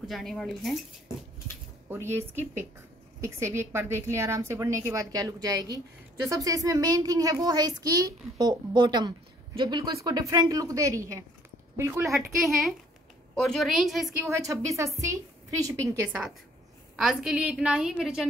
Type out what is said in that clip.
जाने वाली है। और ये इसकी पिक से भी एक बार देख लिया आराम से, बनने के बाद क्या लुक जाएगी। जो सबसे इसमें मेन थिंग है वो है इसकी बॉटम, जो बिल्कुल इसको डिफरेंट लुक दे रही है, बिल्कुल हटके हैं। और जो रेंज है इसकी वो है 2680 फ्री शिपिंग के साथ। आज के लिए इतना ही। मेरे चैनल।